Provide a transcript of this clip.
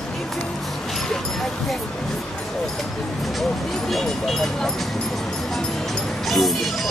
Even the highest.